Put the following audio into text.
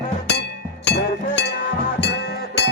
दर्शन.